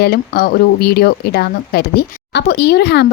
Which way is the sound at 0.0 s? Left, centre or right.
Left.